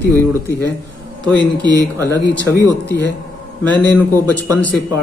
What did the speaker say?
हुई उड़ती है तो इनकी एक अलग ही छवि होती है। मैंने इनको बचपन से।